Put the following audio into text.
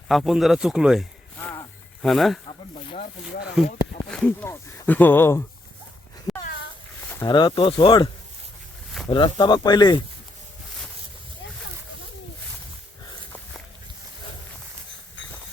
आपण जरा चुकलोय. हा ना? आपण भंगार फुंगार आहोत, आपण चुकलो आहोत. हो. अरे तो सोड, रस्ता बघ पहिले.